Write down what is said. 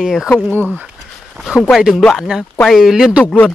Không quay từng đoạn nhá, quay liên tục luôn.